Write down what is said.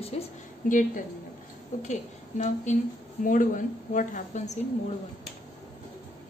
This is gate terminal. Okay, now in mode 1, what happens in mode 1?